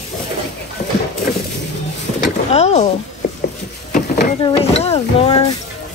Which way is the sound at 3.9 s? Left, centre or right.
Left.